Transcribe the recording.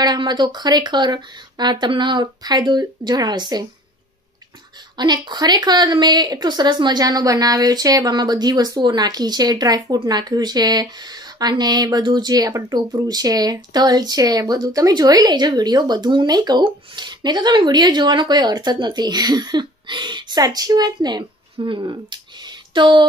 શિયાળામાં તો ખરેખર આ તમને ફાયદો જણાશે. અને ખરેખર મેં એટલો સરસ મજાનો બનાવ્યો છે. આમાં બધી વસ્તુઓ નાખી છે, ડ્રાયફ્રૂટ નાખ્યું છે અને બધું જે આપણે ટોપરું છે, તલ છે, બધું તમે જોઈ લેજો વિડીયો, બધું હું નહીં કહું, નહીં તો તમે વિડીયો જોવાનો કોઈ અર્થ જ નથી. સાચી વાત ને? તો.